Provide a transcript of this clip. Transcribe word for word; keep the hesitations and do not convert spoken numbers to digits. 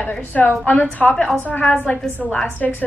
So on the top it also has like this elastic, so